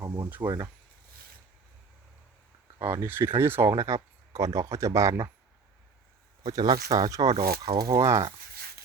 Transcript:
ฮอร์โมนช่วยเนาะ ก็นี่ฉีดครั้งที่สองนะครับ ก่อนดอกเขาจะบานเนาะ เขาจะรักษาช่อดอกเขาเพราะว่า